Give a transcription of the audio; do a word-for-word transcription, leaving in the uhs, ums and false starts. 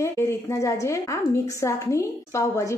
એ રીતના જ આજે આ મિક્સ શાકની પાવભાજી.